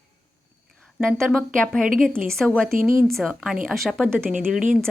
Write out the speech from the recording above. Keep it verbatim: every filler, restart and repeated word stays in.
नंतर मग cap height घेतली सव्वा तीन इंच आणि अशा पद्धतीने दीड इंच.